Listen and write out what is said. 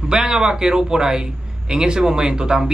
Vean a Vakeró por ahí, en ese momento también.